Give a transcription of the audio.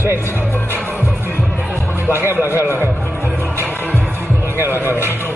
Change. หลังแคบหลังแคบหลังแคบหลังแคบหลังแคบ。